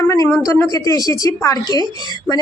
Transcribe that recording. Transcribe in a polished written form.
আমরা নিমন্ত্রণ খেতে এসেছি পার্কে, মানে।